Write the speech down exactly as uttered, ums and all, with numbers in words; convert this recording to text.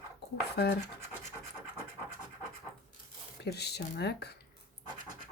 Kufer. Pierścionek.